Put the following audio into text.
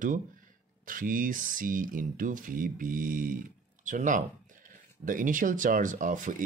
To 3C into VB. So now the initial charge of